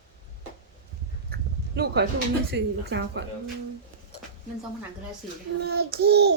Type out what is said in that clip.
ลูกข่อยคือบ่มีสื่อลูกสาวข่อย เงิน2,500ก็ได้สื่อเลย